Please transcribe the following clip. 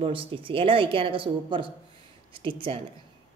Stitch. ഇല തയ്ക്കാനൊക്കെ super സ്റ്റിച്ചാണ്.